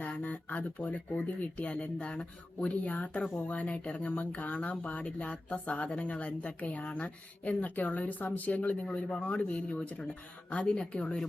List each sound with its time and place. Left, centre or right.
0.0 s speech: left